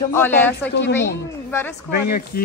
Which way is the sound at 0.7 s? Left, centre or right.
Left.